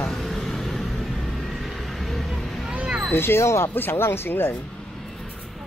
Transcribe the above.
有些人话不想让行人。